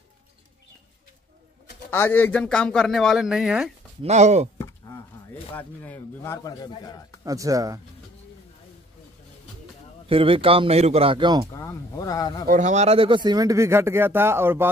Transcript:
आज एक जन काम करने वाले नहीं है ना हो। हाँ हाँ, एक आदमी नहीं, बीमार पड़ गया बेचारा। अच्छा, फिर भी काम नहीं रुक रहा, क्यों? काम हो रहा ना। और हमारा देखो सीमेंट भी घट गया था और।